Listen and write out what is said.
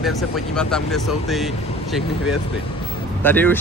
Jdem se podívat tam, kde jsou ty všechny hvězdy. Tady už.